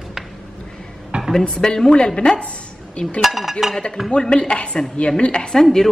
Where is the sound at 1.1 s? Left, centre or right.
Right.